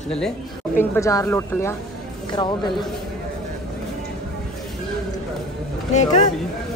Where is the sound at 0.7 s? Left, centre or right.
Centre.